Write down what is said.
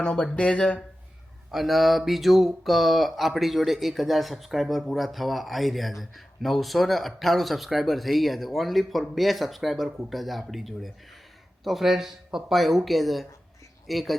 Birthday છે અને બીજું કે આપણી જોડે 1000 સબસ્ક્રાઈબર પૂરા થવા આવી રહ્યા છે. 998 સબસ્ક્રાઈબર થઈ ગયા છે. Only for 2 subscriber ખૂટે છે આપણી જોડે. તો ફ્રેન્ડ્સ, પપ્પા એવું કહે છે એક.